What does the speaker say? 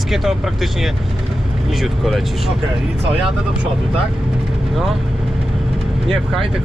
To praktycznie niziutko lecisz. Okej, i co, jadę do przodu, tak? No. Nie pchaj, tylko.